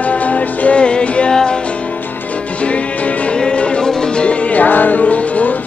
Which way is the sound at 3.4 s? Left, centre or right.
Left.